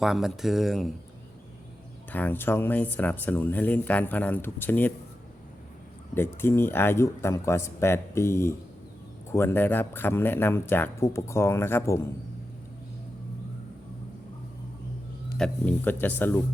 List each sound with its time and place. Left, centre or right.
0.0 s speech: centre
2.1 s speech: centre
6.1 s speech: centre
15.4 s speech: centre